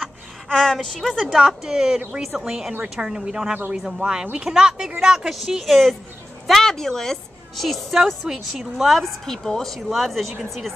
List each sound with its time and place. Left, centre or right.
0.0 s a sound: centre
1.0 s a woman's voice: centre
8.3 s speech: centre
8.9 s a woman's voice: centre